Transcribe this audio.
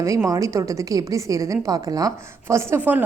மாடி தோட்டத்துக்கு எப்படி செய்கிறதுன்னு பார்க்கலாம். First of all,